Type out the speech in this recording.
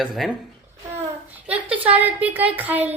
असेल आहे ना? हा. एक तर शाळेत बी काही खायला.